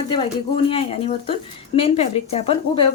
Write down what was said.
मध्यभागी गोणी आहे आणि वरतून मेन फॅब्रिकचे आपण उभ्या.